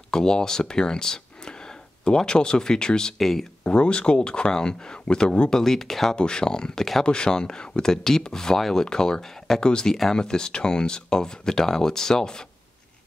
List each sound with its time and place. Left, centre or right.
0.1 s speech: centre
3.2 s speech: centre
3.6 s speech: left
5.5 s speech: centre
6.1 s speech: left
7.1 s speech: centre
8.8 s speech: centre